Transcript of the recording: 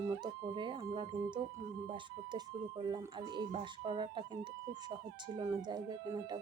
মতো করে আমরা কিন্তু বাস করতে শুরু করলাম। আর এই বাস করাটা কিন্তু খুব সহজ ছিল না, জায়গা কেনাটা।